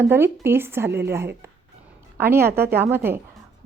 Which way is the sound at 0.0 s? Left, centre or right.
Centre.